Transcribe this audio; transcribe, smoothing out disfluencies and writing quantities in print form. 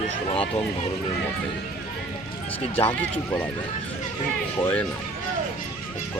সনাতন ধর্মের মতে আজকে যা কিছু করা যায় কোনো ক্ষয় নাই।